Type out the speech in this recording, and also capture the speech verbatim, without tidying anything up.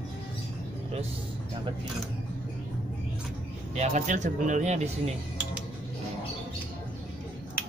Terus yang kecil, yang kecil sebenarnya di sini.